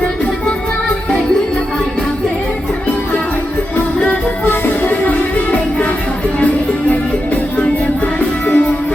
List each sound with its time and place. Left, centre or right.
4.4 s music: left
7.6 s music: left